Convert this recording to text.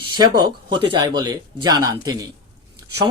সেবক হতে চায় বলে জানান তিনি।